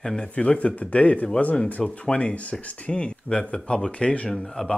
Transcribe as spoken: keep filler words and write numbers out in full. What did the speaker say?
And if you looked at the date, it wasn't until twenty sixteen that the publication about